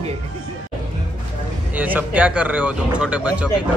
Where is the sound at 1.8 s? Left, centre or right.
Centre.